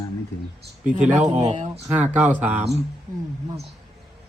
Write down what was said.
ไม่ถึง ปีที่แล้วออก593 อืมมาก